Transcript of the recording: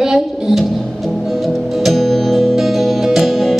Right in.